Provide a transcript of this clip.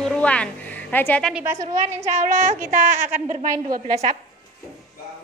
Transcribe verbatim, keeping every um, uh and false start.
Pasuruan. Hajatan di Pasuruan, insya Allah kita akan bermain dua belas sub.